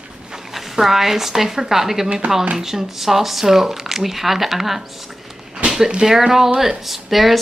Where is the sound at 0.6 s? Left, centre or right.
Centre.